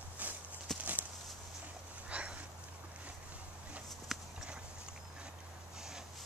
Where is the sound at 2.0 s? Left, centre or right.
Centre.